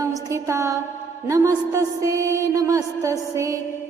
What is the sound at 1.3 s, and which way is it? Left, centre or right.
Music, right.